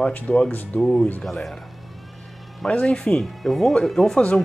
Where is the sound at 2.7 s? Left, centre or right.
Left.